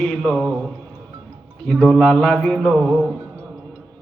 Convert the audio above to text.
কি দোলা লাগিল।